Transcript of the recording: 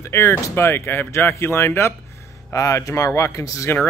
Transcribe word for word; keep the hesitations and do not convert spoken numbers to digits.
Eric's bike. I have a jockey lined up. Uh, Jamar Watkins is gonna